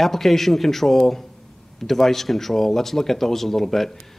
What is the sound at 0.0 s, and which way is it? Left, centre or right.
Speech, centre.